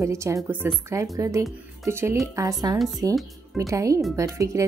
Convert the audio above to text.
मेरे चैनल को सब्सक्राइब कर दें। तो चलिए आसान सी मिठाई बर्फ़ी की।